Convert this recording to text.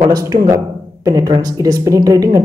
Called as Tunga penetrans. It is penetrating and